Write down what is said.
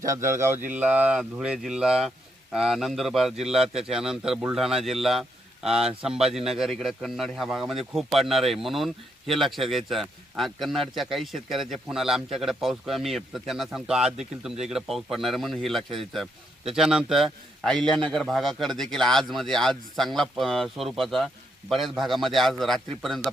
जळगाव जिल्हा, धुळे जिल्हा, नंदुरबार जिल्हा, त्याच्यानंतर बुलढाणा जिल्हा, संभाजीनगर, इकडे कन्नड ह्या भागामध्ये खूप पडणार आहे, म्हणून हे लक्षात घ्यायचं. कन्नडच्या काही शेतकऱ्याच्या फोन आला, आमच्याकडे पाऊस कमी आहे, तर त्यांना सांगतो आज देखील तुमच्या इकडे पाऊस पडणार आहे, म्हणून हे लक्षात घ्यायचं. त्याच्यानंतर अहिल्यानगर भागाकडे देखील आज म्हणजे आज चांगला स्वरूपाचा बऱ्याच भागामध्ये आज रात्रीपर्यंत.